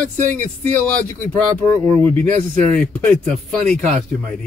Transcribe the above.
Not saying it's theologically proper or would be necessary, but it's a funny costume idea.